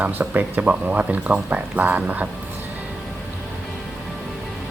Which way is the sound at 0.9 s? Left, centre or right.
Right.